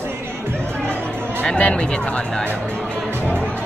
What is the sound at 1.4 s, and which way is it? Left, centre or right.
Speech, centre.